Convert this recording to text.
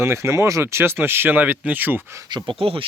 За них не можу. Чесно, ще навіть не чув, що по когось.